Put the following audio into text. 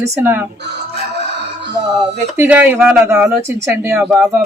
తెలిసిన వ్యక్తిగా ఇవాళ అది ఆలోచించండి. ఆ బాబా.